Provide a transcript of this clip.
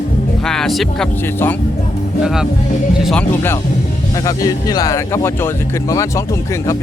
50ครับ42นะครับ42ทุ่มแล้ว นะครับอีหลากับพอโจจะขึ้นประมาณ2ทุ่มครึ่งครับ